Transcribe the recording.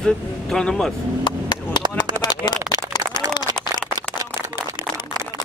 Tanımaz. O zamana kadar.